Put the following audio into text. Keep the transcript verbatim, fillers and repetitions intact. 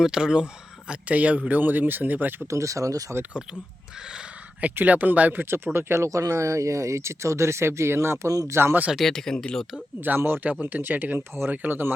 मित्रांनो, आजच्या या व्हिडिओमध्ये मी संदीप राजपूत तुमचं सर्वांचं स्वागत करतो. ॲक्च्युली आपण बायोफिटचं प्रोडक्ट या लोकांना, या- याचे चौधरी साहेब जे यांना आपण जांबासाठी या ठिकाणी दिलं होतं. जांबावरती आपण त्यांच्या या ठिकाणी फवारा केला होता.